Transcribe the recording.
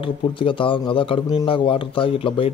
పూర్తిగా తాగం కదా, కడుపు నిండా వాటర్ తాగి ఇట్లా బయట.